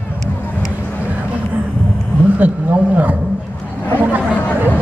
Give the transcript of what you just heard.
รู้สึกเงาเงา